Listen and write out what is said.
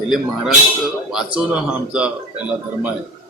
पहिले महाराष्ट्र वाचवणं हा आमचा पहिला धर्म आहे.